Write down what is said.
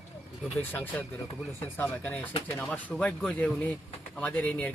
ধুবড়ির সাংসদ রকিবুল হোসেন সাহেব এখানে এসেছেন। আমার সৌভাগ্য যে উনি আমাদের এই।